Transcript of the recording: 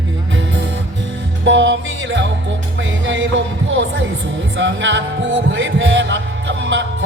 บ่มีแล้วกกไม้ใหญ่ร่มโพธิ์ไทรสูงสง่า ผู้เผยแผ่หลักธรรมะข